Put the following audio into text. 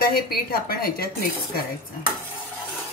आता हे पीठ आपण ह्याच्यात मिक्स करायचं.